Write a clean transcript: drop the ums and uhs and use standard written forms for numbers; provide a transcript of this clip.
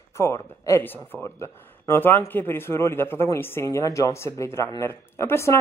Ford, Harrison Ford, noto anche per i suoi ruoli da protagonista in Indiana Jones e Blade Runner. È un personaggio